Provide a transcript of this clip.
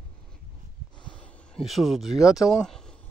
Isuzu двигателя.